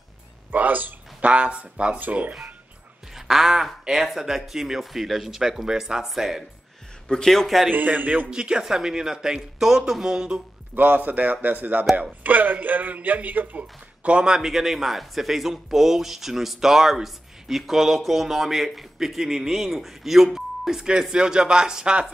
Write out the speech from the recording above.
Passo. Passa, passou. Ah, essa daqui, meu filho, a gente vai conversar sério. Porque eu quero entender o que que essa menina tem, que todo mundo gosta dessa Isabela. Pô, ela era minha amiga, pô. Como amiga Neymar, você fez um post no Stories e colocou o nome pequenininho e o esqueceu de abaixar.